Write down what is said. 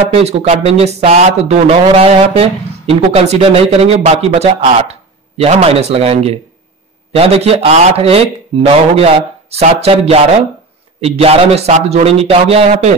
पे इसको काट देंगे, 7 2 9 हो रहा है यहाँ पे, इनको कंसीडर नहीं करेंगे, बाकी बचा 8, यहां माइनस लगाएंगे। यहां देखिए 8 1 9 हो गया, 7 4 11, 11 में 7 जोड़ेंगे क्या हो गया यहाँ पे?